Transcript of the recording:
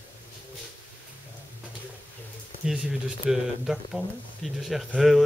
Hier zien we dus de dakpannen, die dus echt heel